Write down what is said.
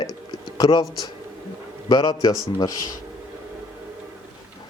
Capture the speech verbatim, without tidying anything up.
Craft Berat yazsınlar.